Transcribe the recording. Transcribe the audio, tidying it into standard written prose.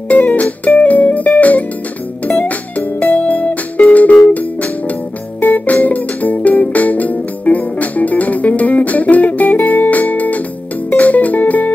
(no speech)